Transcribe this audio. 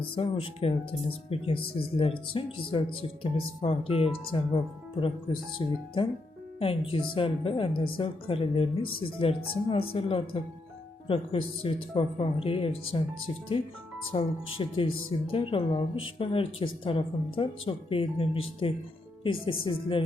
Hoş geldiniz. Bugün sizler için güzel çiftimiz Fahriye Evcen ve Burak Özçivit'ten en güzel ve en özel karelerini sizler için hazırladık. Burak Özçivit ve Fahriye Evcen çifti Çalıkuşu dizisinde rol almış ve herkes tarafından çok beğenilmişti. Biz de sizler